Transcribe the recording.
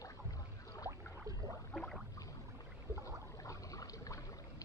(no speech)